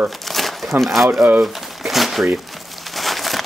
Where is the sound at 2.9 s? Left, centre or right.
Centre.